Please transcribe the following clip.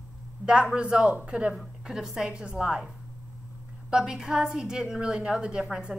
That result could have saved his life. But because he didn't really know the difference and